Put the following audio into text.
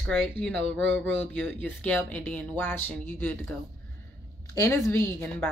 Scratch, you know, rub your scalp and then wash and you good to go. And it's vegan, by